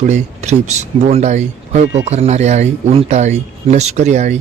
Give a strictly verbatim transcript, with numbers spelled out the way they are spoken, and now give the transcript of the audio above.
Thrips, बोंडाळी, फळ पोखरणारी अळी, उंटाळी, लष्करी अळी.